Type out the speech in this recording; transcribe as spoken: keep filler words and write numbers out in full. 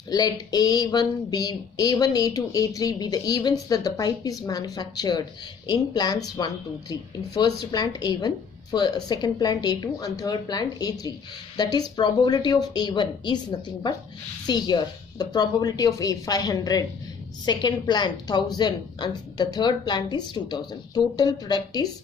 Let A one, B, A one, A two, A three be the events that the pipe is manufactured in plants one, two, three. In first plant A one, for second plant A two, and third plant A three. That is, probability of A one is nothing but, see here, the probability of A five hundred, second plant thousand, and the third plant is two thousand. Total product is